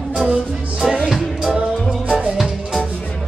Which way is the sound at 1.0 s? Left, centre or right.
Centre.